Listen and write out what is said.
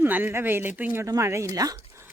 നല്ല വെയിൽ. ഇപ്പം ഇങ്ങോട്ട് മഴയില്ല.